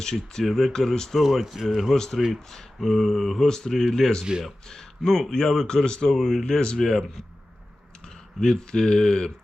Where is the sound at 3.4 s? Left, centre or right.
Centre.